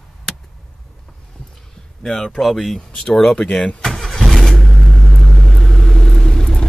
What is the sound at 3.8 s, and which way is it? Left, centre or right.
Vehicle, centre.